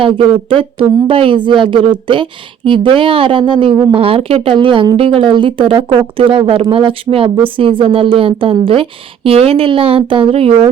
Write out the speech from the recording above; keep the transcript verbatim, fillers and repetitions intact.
ಆಗಿರುತ್ತೆ, ತುಂಬ ಈಸಿಯಾಗಿರುತ್ತೆ. ಇದೇ ಹಾರನ ನೀವು ಮಾರ್ಕೆಟಲ್ಲಿ, ಅಂಗಡಿಗಳಲ್ಲಿ ತರಕ್ಕೆ ಹೋಗ್ತೀರಾ ವರಮಹಾಲಕ್ಷ್ಮಿ ಹಬ್ಬದ ಸೀಸನಲ್ಲಿ ಅಂತಂದರೆ, ಏನಿಲ್ಲ ಅಂತಂದರೂ ಏಳು.